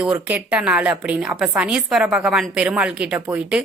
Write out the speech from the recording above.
ஒரு கெட்ட நாள் அப்படின்னு. அப்ப சனீஸ்வர பகவான் பெருமாள் கிட்ட போயிட்டு